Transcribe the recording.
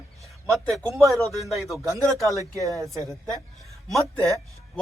ಮತ್ತು ಕುಂಭ ಇರೋದ್ರಿಂದ ಇದು ಗಂಗರ ಕಾಲಕ್ಕೆ ಸೇರುತ್ತೆ. ಮತ್ತು.